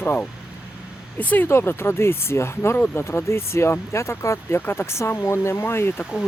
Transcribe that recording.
Трав. І це є добра традиція, народна традиція, яка так само не має такого.